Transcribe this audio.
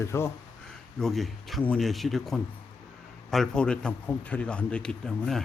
그래서 여기 창문 위에 실리콘 발포우레탄 폼 처리가 안 됐기 때문에